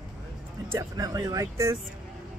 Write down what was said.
I definitely like this.